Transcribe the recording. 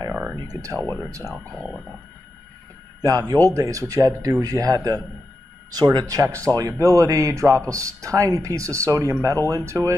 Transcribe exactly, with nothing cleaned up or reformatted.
I R, and you can tell whether it's an alcohol or not. Now, in the old days, what you had to do is you had to sort of check solubility, drop a tiny piece of sodium metal into it.